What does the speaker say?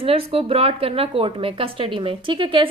को ब्रॉट करना कोर्ट में, कस्टडी में, ठीक है। कैसे?